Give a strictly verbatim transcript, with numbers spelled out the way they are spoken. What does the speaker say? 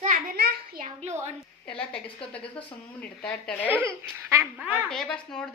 So ಅದನ್ನ ಯಾವಾಗಲೂ ಎಲ್ಲ ತೆಗೆಸ್ಕೊ ತೆಗೆಸ್ಕೊ ಸುಮ್ಮನೆ ಇಡ್ತಾ ಇರ್ತಾಳೆ. ಅಮ್ಮ. ಟೇಬಲ್ಸ್ ನೋಡ್ದೆ.